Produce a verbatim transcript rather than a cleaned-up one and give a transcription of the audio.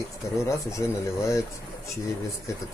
Второй раз уже наливает через этот.